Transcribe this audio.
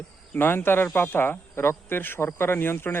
নয়নতারার পাতা রক্তের শর্করা নিয়ন্ত্রণে।